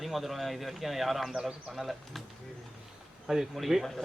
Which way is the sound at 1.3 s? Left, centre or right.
Centre.